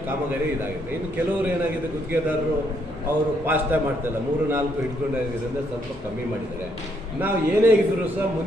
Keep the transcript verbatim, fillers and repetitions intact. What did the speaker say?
ಕಾಮಗಾರಿ ಇದಾಗಿದೆ. ಇನ್ನು ಕೆಲವರು ಏನಾಗಿದೆ, ಗುತ್ತಿಗೆದಾರರು ಅವರು ಫಾಸ್ಟಾಗಿ ಮಾಡ್ತಾಯಿಲ್ಲ, ಮೂರು ನಾಲ್ಕು ಹಿಡ್ಕೊಂಡಿರೋದ್ರಿಂದ ಸ್ವಲ್ಪ ಕಮ್ಮಿ ಮಾಡಿದ್ದಾರೆ. ನಾವು ಏನೇ ಇದ್ದರೂ ಸಹ.